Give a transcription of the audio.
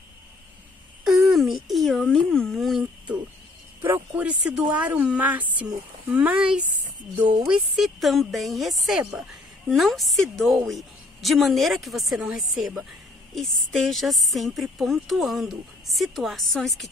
Ame e ame muito. Procure se doar o máximo, mas doe-se também receba. Não se doe de maneira que você não receba. Esteja sempre pontuando situações que